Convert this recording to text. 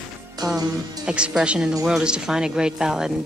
expression in the world is to find a great ballad and